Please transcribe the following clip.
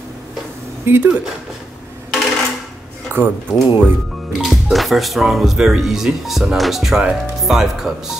You can do it. Good boy. The first round was very easy, so now let's try 5 cups.